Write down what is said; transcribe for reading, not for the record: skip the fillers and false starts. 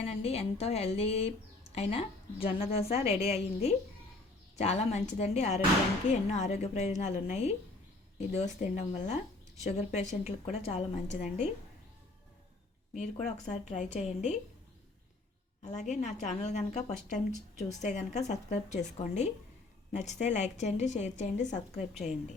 అండి, ఎంతో హెల్దీ అయిన జొన్న దోశ రెడీ అయ్యింది. చాలా మంచిదండి ఆరోగ్యానికి, ఎన్నో ఆరోగ్య ప్రయోజనాలు ఉన్నాయి ఈ దోశ తినడం వల్ల. షుగర్ పేషెంట్లకు కూడా చాలా మంచిదండి. మీరు కూడా ఒకసారి ట్రై చేయండి. అలాగే నా ఛానల్ కనుక ఫస్ట్ టైం చూస్తే కనుక సబ్స్క్రైబ్ చేసుకోండి. నచ్చితే లైక్ చేయండి, షేర్ చేయండి, సబ్స్క్రైబ్ చేయండి.